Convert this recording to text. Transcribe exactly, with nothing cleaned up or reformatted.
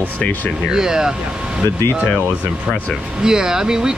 Station here. Yeah. The detail uh, is impressive. Yeah, I mean, we